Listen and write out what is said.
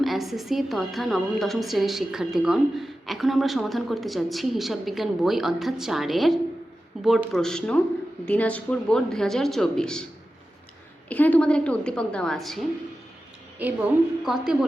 SSC তথা নবম দশম শ্রেণীর শিক্ষার্থীগণ, এখন আমরা সমাধান করতে চাচ্ছি হিসাব বিজ্ঞান বই অধ্যায় 4-এর বোর্ড প্রশ্ন, দিনাজপুর বোর্ড 2024। এখানে তোমাদের একটা উদ্দীপক দেওয়া আছে এবং কতে।